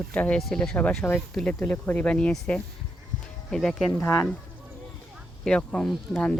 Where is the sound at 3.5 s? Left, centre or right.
Centre.